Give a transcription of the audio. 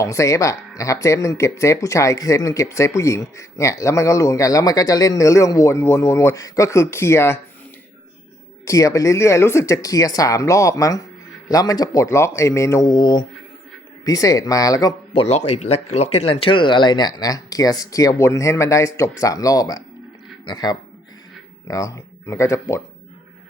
อง save อะนะครับ save หนึ่งเก็บ save ผู้ชาย save หนึ่งเก็บ save ผู้หญิงเนี่ยแล้วมันก็รวมกันแล้วมันก็จะเล่นเนื้อเรื่องวนวนวนวนก็คือเคลียร์ เคลียร์ไปเรื่อยๆ รู้สึกจะเคลียร์3รอบมั้ง แล้วมันจะปลดล็อกไอเมนู พิเศษมาแล้วก็ปลดล็อกไอ้ Rocket Launcher อะไรเนี่ยนะเคลียร์เคลียร์วนให้มันได้จบ3รอบอะนะครับ เนาะมันก็จะปลด